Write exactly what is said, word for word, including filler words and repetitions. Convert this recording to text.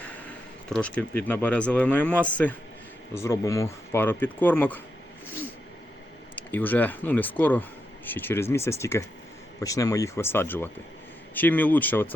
Трошки піднабере зеленої маси, зробимо пару підкормок. І вже, ну, не скоро, ще через місяць тільки почнемо їх висаджувати. Чим і лучше оця.